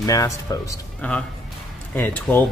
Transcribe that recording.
Mast post. And 12